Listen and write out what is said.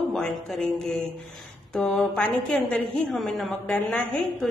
Boil करेंगे। तो पानी के अंदर ही हमें नमक डालना है। तो